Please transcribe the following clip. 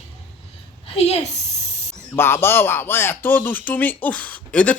Yes. বাবা বাবা, এত দুষ্টুমি, উফ। এদের।